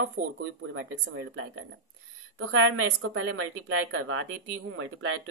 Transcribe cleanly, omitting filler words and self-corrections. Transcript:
और 4 को भी पूरे मैट्रिक्स से मल्टीप्लाई करना। तो खैर मैं इसको पहले मल्टीप्लाई करवा देती हूँ, मल्टीप्लाई।